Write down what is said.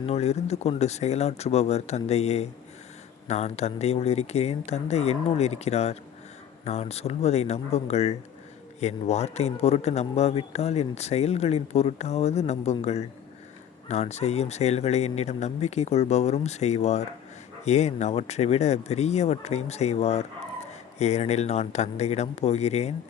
என்னுள் இருந்து கொண்டு செயலாற்றுபவர் தந்தையே. நான் தந்தையுள் இருக்கிறேன், தந்தை என்னுள் இருக்கிறார். நான் சொல்வதை நம்புங்கள். என் வார்த்தையின் பொருட்டு நம்பாவிட்டால் என் செயல்களின் பொருட்டாவது நம்புங்கள். நான் செய்யும் செயல்களை என்னிடம் நம்பிக்கை கொள்பவரும் செய்வார். ஏன், அவற்றை விட பெரியவற்றையும் செய்வார். ஏனெனில் நான் தந்தையிடம் போகிறேன்.